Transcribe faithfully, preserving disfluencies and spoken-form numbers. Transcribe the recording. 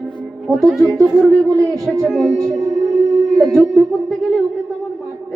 ও তো যুদ্ধ করবে বলে এসেছে বলছে, তা যুদ্ধ করতে গেলে ওকে তো আমার মারতে।